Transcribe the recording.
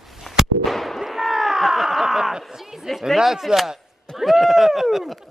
Yeah! And that's that. Woo!